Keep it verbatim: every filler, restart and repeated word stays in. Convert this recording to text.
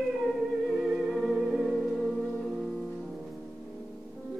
(no speech)